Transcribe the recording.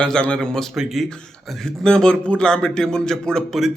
जाणार आहे मस्तपैकी. आणि इथनं भरपूर लांब आहे, टेंभुर्णीच्या पुढं.